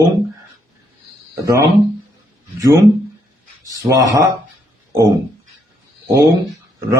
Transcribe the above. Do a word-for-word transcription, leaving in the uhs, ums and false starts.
ওং রম জুম স্বাহা ওম। ওং।